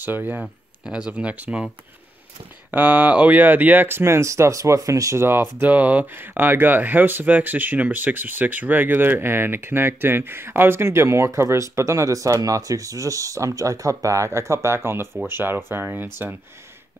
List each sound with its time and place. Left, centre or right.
0.0 s speech: right
0.4 s speech: centre
2.7 s speech: right
5.2 s speech: right